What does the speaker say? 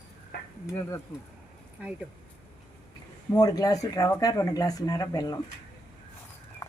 3 గ్లాసులు రవ్వక 2 గ్లాసులున్నర బెల్లం.